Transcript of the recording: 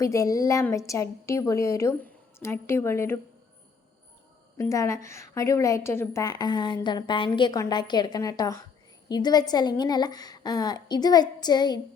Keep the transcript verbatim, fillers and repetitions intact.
അപ്പോൾ ഇതെല്ലാം വെച്ച് അടിപൊളി ഒരു അടിപൊളി ഒരു എന്താണ് അടിപൊളിയായിട്ടൊരു പാ എന്താണ് പാൻ കേക്ക് ഉണ്ടാക്കിയെടുക്കണം കേട്ടോ. ഇത് വെച്ചാൽ ഇങ്ങനെയല്ല, ഇത് വെച്ച്.